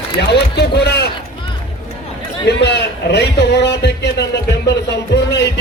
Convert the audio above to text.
ಯಾವತ್ತೂ ಕೂಡ ನಿಮ್ಮ ರೈತ ಹೋರಾಟಕ್ಕೆ ನನ್ನ ಬೆಂಬಲ ಸಂಪೂರ್ಣ ಐತಿ.